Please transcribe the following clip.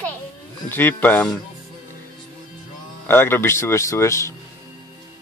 Jeepem. A jak robisz słysz, słysz?